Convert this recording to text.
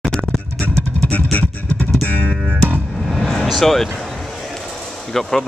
You sorted? You got problems?